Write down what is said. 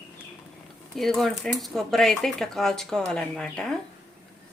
ఇదిగోండి ఫ్రెండ్స్, కొబ్బరి అయితే ఇట్లా కాల్చుకోవాలన్నమాట.